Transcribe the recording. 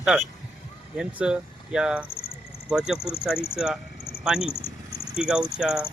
यांचं या भोजापूर चारीचं पाणी तिगावच्या.